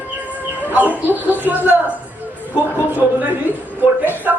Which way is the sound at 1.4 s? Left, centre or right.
Right.